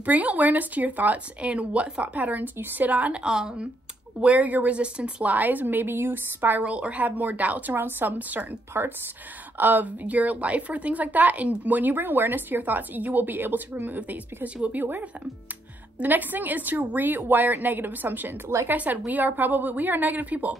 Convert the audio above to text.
Bring awareness to your thoughts and what thought patterns you sit on, where your resistance lies. Maybe you spiral or have more doubts around some certain parts of your life or things like that. And when you bring awareness to your thoughts, you will be able to remove these because you will be aware of them. The next thing is to rewire negative assumptions. Like I said, we are negative people.